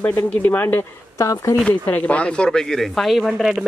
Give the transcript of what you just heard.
Pattern की demand है तो आप खरीदे इस तरह के पैटर्न। 500 रुपए की रेंज। 500 में।